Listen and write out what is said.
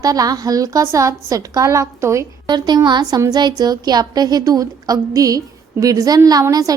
हाताला हलकासा चटका लागतोय, तर तेव्हा समजायचं की आपलं हे दूध अगदी विरजण लावण्यासाठी.